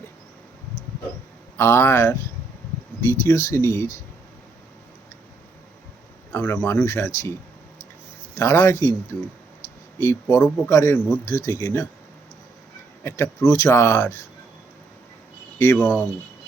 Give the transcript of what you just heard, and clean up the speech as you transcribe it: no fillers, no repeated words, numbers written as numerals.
আর দ্বিতীয় শ্রেণীর আমরা মানুষ আছি, তারা কিন্তু এই পরোপকারের মধ্য থেকে না একটা প্রচার এবং।